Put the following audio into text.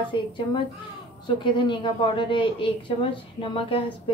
1 चम्मच, सूखे धनिया का पाउडर है 1 चम्मच, नमक है हस्बे।